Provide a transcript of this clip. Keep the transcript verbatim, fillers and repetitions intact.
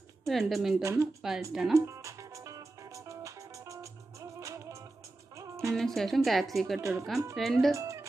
രണ്ട് മിനിറ്റ് ഒന്ന് വഴറ്റണം. അതിനുശേഷം ക്യാപ്സിക്കം ഇട്ട് കൊടുക്കാം. രണ്ട്.